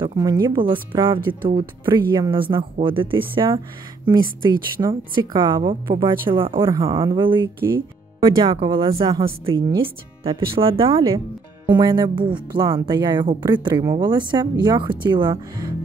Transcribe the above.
Мені було справді тут приємно знаходитися, містично, цікаво. Побачила орган великий, подякувала за гостинність та пішла далі. У мене був план, та я його притримувалася. Я хотіла